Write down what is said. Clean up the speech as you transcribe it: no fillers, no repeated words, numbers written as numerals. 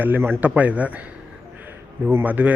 ಅಲ್ಲಿ ಮಂಟಪ ಇದೆ. ನೀವು ಮದುವೆ.